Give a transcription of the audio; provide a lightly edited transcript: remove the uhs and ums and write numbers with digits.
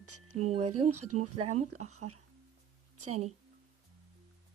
الموالي ونخدمو في العمود الآخر الثاني.